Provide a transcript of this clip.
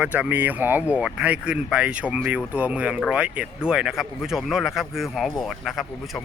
ก็จะมีหอโหวดให้ขึ้นไปชมวิวตัวเมืองร้อยเอ็ดด้วยนะครับคุณผู้ชมโน่นแหละครับคือหอโหวดนะครับคุณผู้ชม